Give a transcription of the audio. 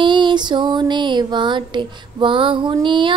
सोने वाटे वाहुनिया.